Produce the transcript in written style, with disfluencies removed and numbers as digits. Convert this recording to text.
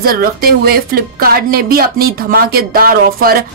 नजर रखते हुए फ्लिपकार्ट ने भी अपनी धमाकेदार ऑफर।